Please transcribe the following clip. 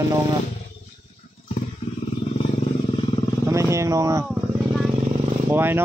ນ້ອງອະ ທຳໄມແຮງນ້ອງອະ ບໍ່ໄຫວເນາ